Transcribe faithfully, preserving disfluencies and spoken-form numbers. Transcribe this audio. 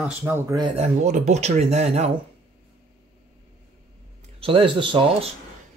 I smell great then. Load of butter in there now. So there's the sauce.